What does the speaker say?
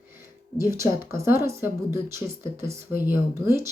Дівчатка, зараз я буду чистити своє обличчя.